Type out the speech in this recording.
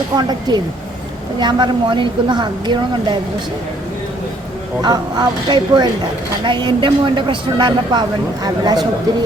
Contact ചെയ്തു. അപ്പോൾ ഞാൻ പറഞ്ഞു, മോനെ എനിക്കൊന്ന് ഹഗ് ചെയ്യണമെന്നുണ്ടായിരുന്നു. പക്ഷേ ഔട്ടായി പോയല്ല. കാരണം എന്റെ മോന്റെ പ്രശ്നം ഉണ്ടായിരുന്നപ്പോൾ അവൻ അഭിലാഷ് ഒത്തിരി.